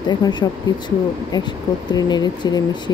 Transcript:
তো এখন সব কিছু একত্রে নেড়ে চেড়ে মিশিয়ে।